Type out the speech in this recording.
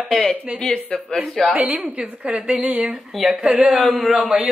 Evet, 1-0 şu an. Deliyim gözü kara deliyim. Yakarım Roma'yı.